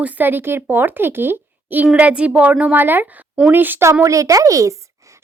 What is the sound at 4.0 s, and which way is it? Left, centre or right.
Speech, right.